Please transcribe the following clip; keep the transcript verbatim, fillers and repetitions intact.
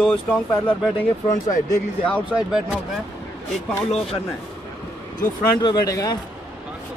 दो strong peddler बैठेंगे front side, देख लीजिए आउट साइड बैठना होता है, एक पाँव लॉक करना है। जो फ्रंट पे बैठेगा।